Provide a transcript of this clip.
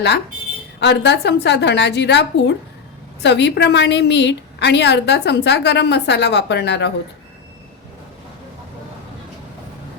अर्धा चमचा धणा जिरा पूड, चवीप्रमाणे मीठ आणि अर्धा चमचा गरम मसाला वापरणार आहोत.